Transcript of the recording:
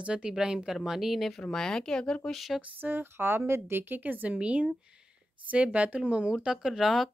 हज़रत इब्राहिम करमानी ने फरमाया है कि अगर कोई शख्स ख्वाब में देखे कि ज़मीन से बैतुल ममूर तक राह।